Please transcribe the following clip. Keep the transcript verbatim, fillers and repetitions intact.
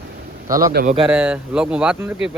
ચાલો કે વઘારે વ્લોગમાં વાત નથી કરી.